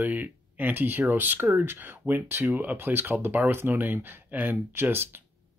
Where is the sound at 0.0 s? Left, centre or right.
Right.